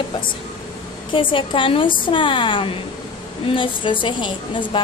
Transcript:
¿Qué pasa? Que si acá nuestro CG nos va